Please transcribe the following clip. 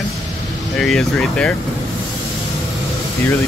There he is right there. He really